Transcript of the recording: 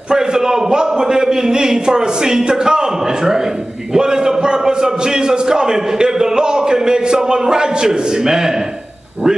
Praise the Lord. What would there be need for a seed to come? That's right. What is the purpose of Jesus coming if the law can make someone righteous? Amen. Read.